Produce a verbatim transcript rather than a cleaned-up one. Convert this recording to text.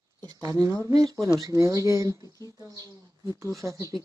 Están enormes. Bueno, si me oyen, incluso hace piquito.